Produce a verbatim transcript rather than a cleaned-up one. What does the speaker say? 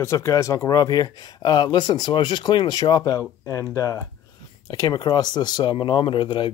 What's up, guys? Uncle Rob here. Uh, listen, so I was just cleaning the shop out, and uh, I came across this uh, manometer that I